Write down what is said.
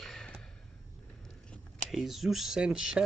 Jesus Sanchez.